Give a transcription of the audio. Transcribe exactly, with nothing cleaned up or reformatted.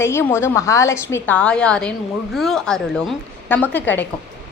செய்யும் போது மகாலட்சுமி தாயாரின் முழு அருளும் நமக்கு கிடைக்கும்.